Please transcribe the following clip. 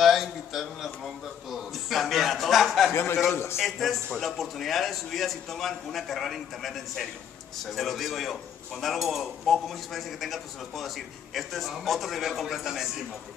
Va a invitar una ronda a todos. También a todos. Ya no hay chelas. Pero esta es la oportunidad de su vida si toman una carrera en internet en serio. Se los digo yo. Con algo poco, mucha experiencia que tenga, pues se los puedo decir. Esto es otro nivel completamente.